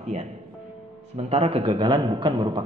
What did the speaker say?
Sementara kegagalan bukan merupakan